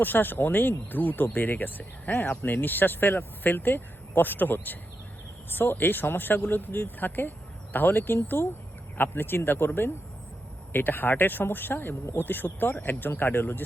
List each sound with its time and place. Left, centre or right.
0.0 s speech: left